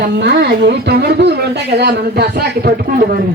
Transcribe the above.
అమ్మా, ఏ తొమ్మిది పువ్వులు ఉంటాయి కదా మన దసరాకి పట్టుకుండేవారు.